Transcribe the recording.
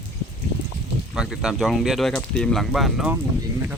ฝากติดตามจองโรงเรียนด้วยครับทีมหลังบ้านน้องหญิงนะครับ